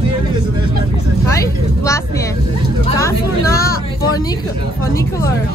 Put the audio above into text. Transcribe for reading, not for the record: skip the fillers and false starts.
Kaj? Glasnije. Sad smo na funicular.